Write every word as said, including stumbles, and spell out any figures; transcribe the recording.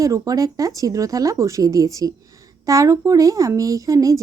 এর উপরে একটা ছিদ্র থালা বসিয়ে দিয়েছি। তার উপরে আমি এইখানে।